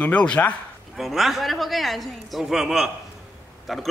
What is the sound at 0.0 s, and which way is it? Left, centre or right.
Speech, centre.